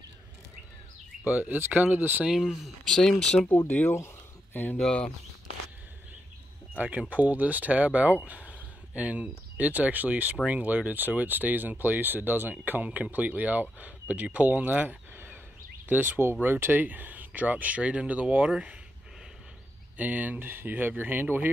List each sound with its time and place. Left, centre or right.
1.2 s speech: right
2.3 s speech: centre
2.9 s speech: centre
3.5 s speech: left
4.7 s speech: centre
7.1 s speech: right
20.0 s speech: right